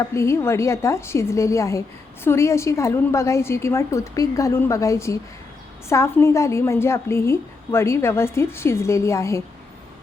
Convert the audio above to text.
आपली ही वडी आता शिजलेली आहे. सुरी अशी घालून बघायची किंवा टूथपिक घालून बघायची, साफ निघाली म्हणजे आपली ही वडी व्यवस्थित शिजलेली आहे.